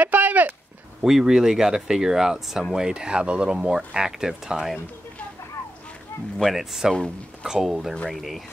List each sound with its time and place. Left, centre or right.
0.0 s a sound: right
1.0 s speech: centre
6.4 s speech: centre